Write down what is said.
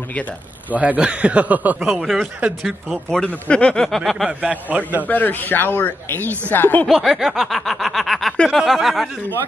Let me get that. Go ahead, go ahead. Bro, whatever that dude poured in the pool is making my back fucked up. You better shower ASAP. Oh my God. This motherfucker was just walking.